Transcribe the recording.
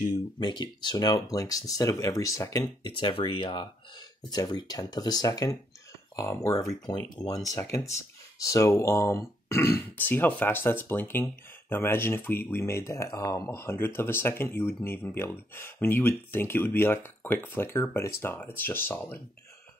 To make it so now it blinks instead of every second, it's every tenth of a second, or every 0.1 seconds. So see how fast that's blinking? Now imagine if we made that a hundredth of a second, you wouldn't even be able to, I mean, you would think it would be like a quick flicker, but it's not. It's just solid.